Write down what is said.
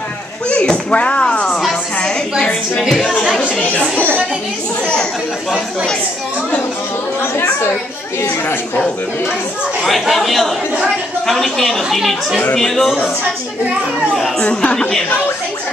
Please. Wow. Okay. It's kind of cold, isn't it? All right, Daniela. How many candles? Do you need two candles? No. How many candles?